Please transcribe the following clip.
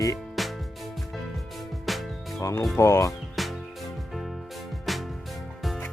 ของหลวงพ่อ